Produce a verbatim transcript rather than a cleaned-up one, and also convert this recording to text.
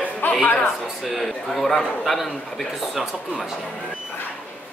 에이아이 소스 그거랑 다른 바베큐 소스랑 섞은 맛이야.